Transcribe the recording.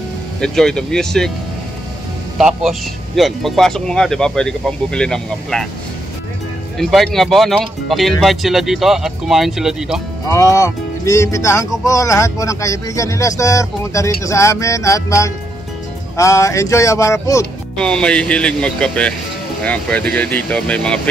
Enjoy the music. Tapos, yun, pagpasok mo nga, di ba, pwede ka pang bumili ng mga plants. Invite nga ba, no? Paki-invite sila dito at kumain sila dito. Oh, iniimbitahan ko po lahat po ng kaibigan ni Lester pumunta rito sa amin at mag enjoy our food. Mga mahihilig magkape, ayan, pwede kayo dito. May mga